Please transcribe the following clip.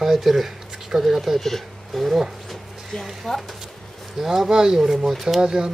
耐えてる。月影が耐えてる。やめろ。やば。やばいよ、俺もうチャージ。